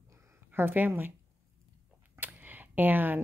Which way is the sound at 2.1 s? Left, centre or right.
Right.